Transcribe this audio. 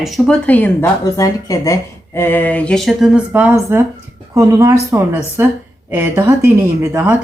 Şubat ayında özellikle de yaşadığınız bazı konular sonrası daha deneyimli, daha